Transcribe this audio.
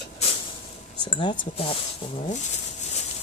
So that's what that's for.